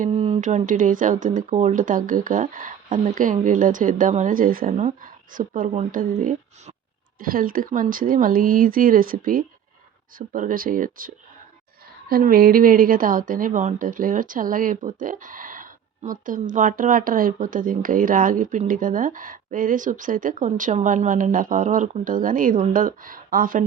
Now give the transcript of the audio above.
10-20 days అవుతుంది cold తగ్గక, అందుకే ఇంక ఇలా చేద్దామని చేశాను. సూపర్గా ఉంటుంది ఇది, హెల్త్కి మంచిది, మళ్ళీ ఈజీ రెసిపీ, సూపర్గా చేయొచ్చు. కానీ వేడి వేడిగా తాగితేనే బాగుంటుంది ఫ్లేవర్, చల్లగా అయిపోతే మొత్తం వాటర్ వాటర్ అయిపోతుంది. ఇంకా ఈ రాగి పిండి కదా, వేరే సూప్స్ అయితే కొంచెం 1-1.5 అవర్ వరకు ఉంటుంది, కానీ ఇది ఉండదు. Half an.